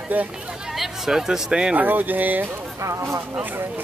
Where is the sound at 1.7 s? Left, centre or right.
Right.